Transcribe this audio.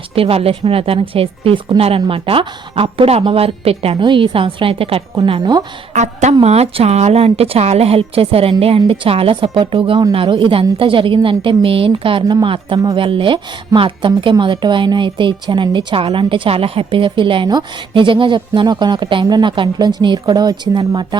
Year Varalakshmi వ్రతానికి తీసుకున్నారనమాట. అప్పుడు అమ్మవారికి పెట్టాను. ఈ సంవత్సరం అయితే కట్టుకున్నాను. అత్తమ్మ చాలా అంటే చాలా హెల్ప్ చేశారండి. అండ్ చాలా సపోర్టివ్గా ఉన్నారు. ఇదంతా జరిగిందంటే మెయిన్ కారణం మా అత్తమ్మ వల్లే. మా అత్తమ్మకే మొదటి వాయనం అయితే ఇచ్చానండి. చాలా అంటే చాలా హ్యాపీగా ఫీల్ అయ్యాను. నిజంగా చెప్తున్నాను, ఒకనొక టైంలో నా కంట్లోంచి నీరు కూడా వచ్చిందనమాట.